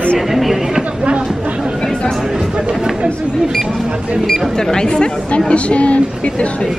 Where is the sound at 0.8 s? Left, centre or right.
Right.